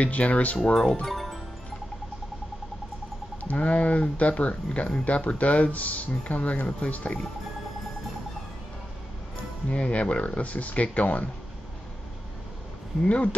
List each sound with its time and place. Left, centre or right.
0.0 s speech: left
0.7 s speech: centre
1.1 s music: centre
3.4 s speech: left
9.7 s speech: left
13.0 s speech: left